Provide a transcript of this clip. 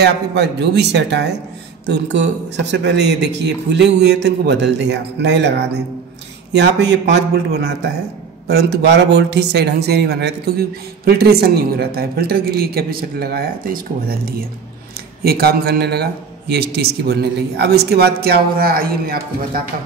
आपके पास जो भी सेट आए तो उनको सबसे पहले ये देखिए फूले हुए हैं तो इनको बदल दें, आप नए लगा दें। यहाँ पे ये 5 वोल्ट बनाता है, परंतु 12 वोल्ट ही सही ढंग से नहीं बन रहे थे क्योंकि फिल्ट्रेशन नहीं हो रहा था। फिल्टर के लिए कैपेसिटर लगाया तो इसको बदल दिया, ये काम करने लगा, ये स्टीच की बनने लगी। अब इसके बाद क्या हो रहा है आइए मैं आपको बताता हूँ।